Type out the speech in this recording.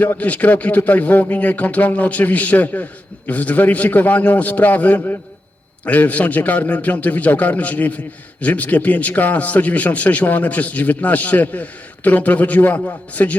Jakieś kroki tutaj w Wołominie kontrolne oczywiście w zweryfikowaniu sprawy w sądzie karnym, piąty Wydział Karny, czyli rzymskie 5K 196 łamane przez 19, którą prowadziła sędzina.